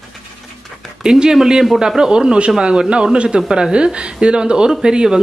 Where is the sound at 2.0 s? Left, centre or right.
Right.